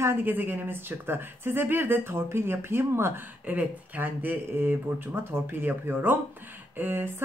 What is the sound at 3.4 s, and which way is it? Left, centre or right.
A man's voice, right.